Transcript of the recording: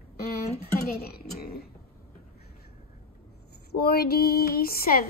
And put it in. 47.